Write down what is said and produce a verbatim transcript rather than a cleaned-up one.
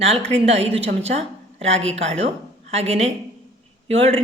ನಾಲ್ಕರಿಂದ ಐದು ಚಮಚ ರಾಗಿ ಕಾಳು, ಹಾಗೆಯೇ ಏಳರಿಂದ.